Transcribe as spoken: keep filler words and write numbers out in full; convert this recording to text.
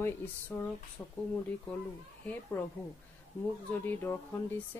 মই ঈশ্বৰক চকু মুদি ক'লোঁ, হে প্ৰভু, মোক যদি দৰ্শন দিছে।